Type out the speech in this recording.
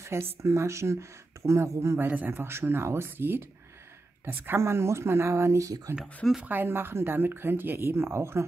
Festmaschen drumherum, weil das einfach schöner aussieht. Das kann man, muss man aber nicht. Ihr könnt auch 5 reinmachen. Damit könnt ihr eben auch noch